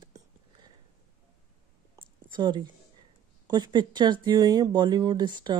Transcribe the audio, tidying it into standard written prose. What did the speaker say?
Sorry, कुछ pictures दी हुई हैं बॉलीवुड स्टार।